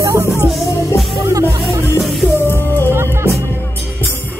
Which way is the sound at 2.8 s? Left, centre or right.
Right.